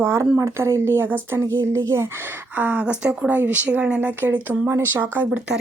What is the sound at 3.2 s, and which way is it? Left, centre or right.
Speech, right.